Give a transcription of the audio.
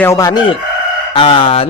แล้วบาดนี้